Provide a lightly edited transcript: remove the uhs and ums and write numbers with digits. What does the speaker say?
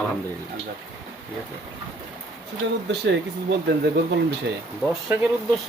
আলহামদুলিল্লাহ। আচ্ছা, ঠিক আছে। দর্শকের উদ্দেশ্যে কিছু বলতেন যে গরু পালন বিষয়ে। দর্শকের উদ্দেশ্যে।